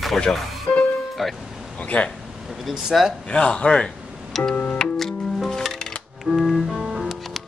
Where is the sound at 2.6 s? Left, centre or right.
Centre.